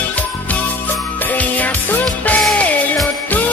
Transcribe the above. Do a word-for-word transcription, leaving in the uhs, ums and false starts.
Tenha tu pelo, tu.